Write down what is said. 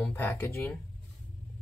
Packaging.